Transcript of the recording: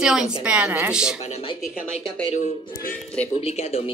Stealing Spanish. Panamá, Haití, Jamaica, Perú, República Dominicana.